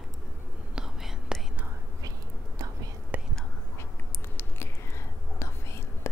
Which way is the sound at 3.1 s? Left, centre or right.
Right.